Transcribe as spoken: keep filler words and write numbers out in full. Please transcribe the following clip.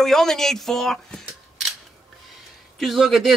We only need four. Just look at this.